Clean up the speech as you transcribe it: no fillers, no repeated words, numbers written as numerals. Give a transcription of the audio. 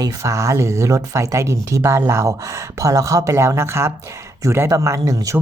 ฟ้าหรือรถไฟใต้ดินที่บ้านเรา พอเราเข้าไปแล้วนะครับ อยู่ได้ประมาณ 1 ชั่ว